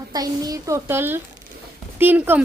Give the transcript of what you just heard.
ताईंनी टोटल 3 कम.